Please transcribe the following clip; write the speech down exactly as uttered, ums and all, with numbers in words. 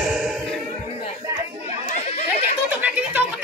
Tutup nanti dicopot.